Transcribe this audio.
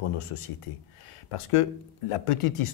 Pour nos sociétés. Parce que la petite histoire